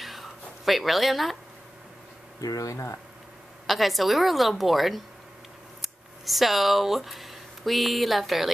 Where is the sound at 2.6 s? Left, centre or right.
Left.